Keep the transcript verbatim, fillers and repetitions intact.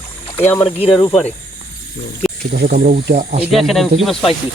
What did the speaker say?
এই আমার গিরার উপরে। তো দর্শক, আমরা উঠে আসলাম এই দেখেন আমি কি মাছ পাইছি।